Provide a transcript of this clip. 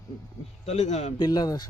తల్లి పిల్ల దశ.